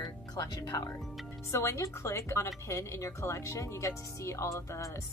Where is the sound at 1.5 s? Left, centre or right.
Left.